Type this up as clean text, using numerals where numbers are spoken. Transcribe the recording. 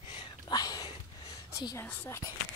Bye. See you guys in a sec.